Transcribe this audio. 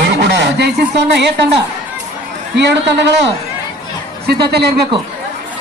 ಜೈಸಿನ್ Sonna A ತಂಡ, ಈ ಎರಡು ತಂಡಗಳು ಸಿದ್ಧತೆಯಲ್ಲಿ ಇರಬೇಕು.